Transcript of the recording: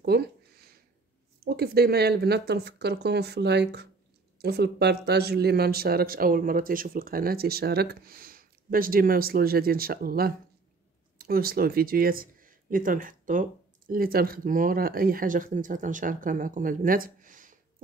وكيف دايما يا البنات تنفكركم في like وفي ال partage، اللي ما مشاركش أول مرة تيشوف القناة يشارك باش ديما يوصلوا الجديد ان شاء الله، ويوصلوا الفيديوهات اللي تنحطوا اللي تنخدموا. راه اي حاجة خدمتها تنشاركها معكم البنات.